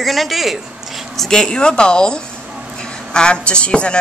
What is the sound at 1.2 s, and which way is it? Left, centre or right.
A woman's voice, centre.